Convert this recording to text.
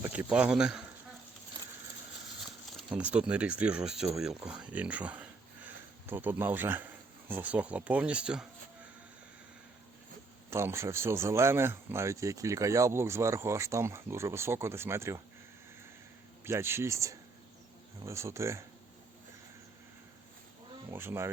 Такі пагони. На наступний рік зріжу ось цю гілку, іншу. Тут одна вже засохла повністю. Там ще все зелене, навіть є кілька яблук зверху, аж там дуже високо, десь метрів 5-6 висоти. Може, навіть.